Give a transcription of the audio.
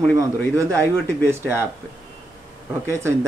மூலிமா வந்துடும். இது வந்து IoT based app. Okay, so இந்த